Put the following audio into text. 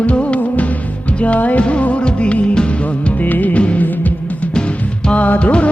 যায় দূর দিগন্তে। আদর।